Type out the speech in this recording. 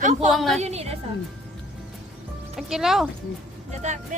เป็นพวงเลย อยู่นี่ได้ส มากินแล้ว เดี๋ยวจะ